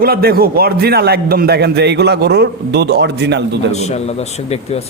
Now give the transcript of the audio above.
এগুলা দেখুক অরিজিনাল একদম, দেখেন যে এইগুলা গরুর দুধ অরিজিনাল দুধের গরু। মাশাআল্লাহ, দর্শক দেখতে পাচ্ছেন।